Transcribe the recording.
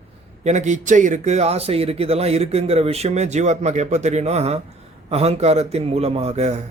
எனக்கு இச்சை இருக்குது, ஆசை இருக்குது, இதெல்லாம் இருக்குங்கிற விஷயமே ஜீவாத்மாக்கு எப்போ தெரியும்னா அகங்காரத்தின் மூலமாக.